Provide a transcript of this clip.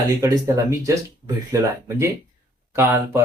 अलीकडेच त्याला मी जस्ट भेटलेलो आहे, म्हणजे काल.